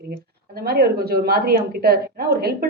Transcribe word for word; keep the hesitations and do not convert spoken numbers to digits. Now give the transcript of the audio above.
அந்த மாதிரி அவர் கொஞ்சம் ஒரு மாதிரி அவங்க கிட்ட, ஏன்னா ஒரு ஹெல்ப்.